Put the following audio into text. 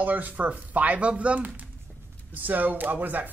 for 5 of them. So what is that?